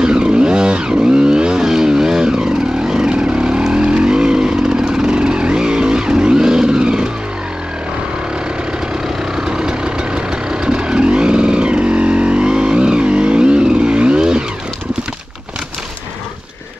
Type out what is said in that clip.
(no speech)